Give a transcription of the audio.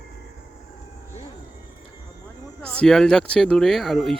শিয়াল যাচ্ছে দূরে, আর ওই।